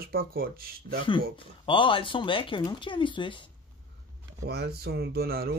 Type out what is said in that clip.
Pacote da Copa. Ó, Alisson Becker, nunca tinha visto esse. O Alisson Donnarumma.